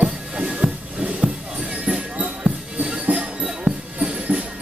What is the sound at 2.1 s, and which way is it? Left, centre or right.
Music, right.